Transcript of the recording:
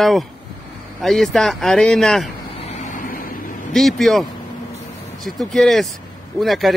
Ahí está arena, dipio. Si tú quieres una carretera.